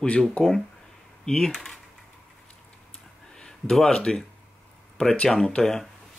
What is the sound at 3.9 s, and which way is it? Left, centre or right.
Speech, centre.